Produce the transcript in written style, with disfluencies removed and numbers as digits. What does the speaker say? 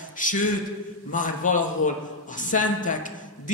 Sőt, már valahol a szentek.